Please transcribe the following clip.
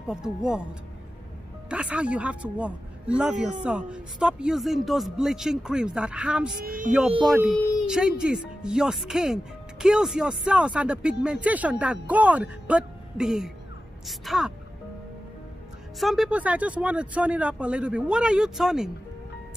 Of the world. That's how you have to walk. Love yourself. Stop using those bleaching creams that harms your body, changes your skin, kills your cells and the pigmentation that God put there. Stop. Some people say, I just want to tone it up a little bit. What are you toning?